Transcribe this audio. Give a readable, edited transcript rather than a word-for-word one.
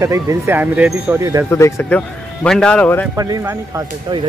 दिल से I am really sorry. इधर तो देख सकते हो भंडारा हो रहा है, पर लेकिन मैं नहीं खा सकता हूँ। इधर।